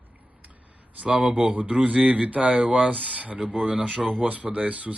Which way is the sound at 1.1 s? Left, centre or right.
Centre.